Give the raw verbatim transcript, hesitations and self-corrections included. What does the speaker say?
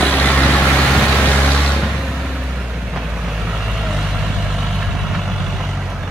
(no speech)